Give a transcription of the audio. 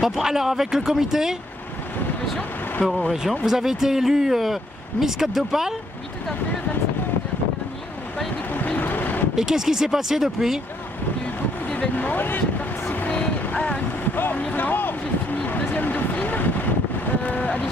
Alors avec le comité Région. Eurorégion, vous avez été élu Miss Côte d'Opale. Oui, tout à fait, le 25 août dernier au Palais des Congrès. Et qu'est-ce qui s'est passé depuis? Il y a eu beaucoup d'événements. J'ai participé à un concours en Irlande où j'ai fini deuxième dauphine, à